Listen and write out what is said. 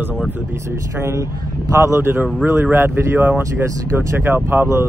Doesn't work for the B-Series tranny. Pablo did a really rad video. I want you guys to go check out Pablo.